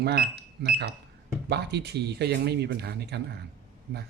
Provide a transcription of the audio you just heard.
มากนะครับ บาที่ถี่ก็ยังไม่มีปัญหาในการอ่านนะ